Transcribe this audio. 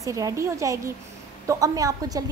से रेडी हो जाएगी। तो अब मैं आपको जल्दी।